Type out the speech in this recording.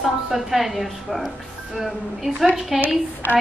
Some spontaneous works. In such case, I